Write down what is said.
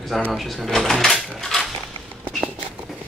Because I don't know if she's going to be able to handle that.